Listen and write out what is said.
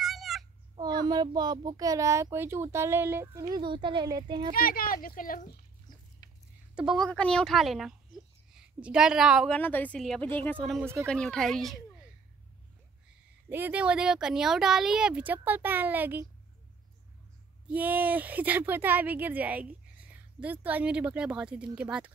और मेरे बाबू कह रहा है कोई जूता ले ले, चलिए जूता ले लेते हैं। तो बउआ का कनिया उठा लेना, गड़ रहा होगा ना तो इसीलिए। अभी देखना सोनम उसको कनिया उठाएगी। देखते वो देखो कनिया उठा ली है, अभी चप्पल पहन लेगी। ये इधर पता है अभी गिर जाएगी। दोस्तों आज मेरी बकरियाँ बहुत ही दिन के बाद।